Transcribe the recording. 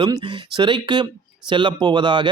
சிறைக்கு செல்லப்போவதாக.